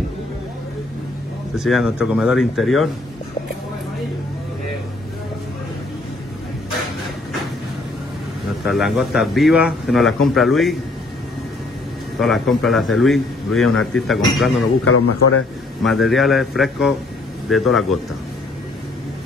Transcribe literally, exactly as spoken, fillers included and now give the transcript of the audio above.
Este sería nuestro comedor interior. Nuestras langostas vivas, que nos las compra Luis. Todas las compras las hace Luis. Luis es un artista comprando, nos busca los mejores materiales frescos de toda la costa.